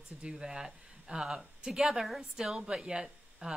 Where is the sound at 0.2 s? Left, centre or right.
Centre.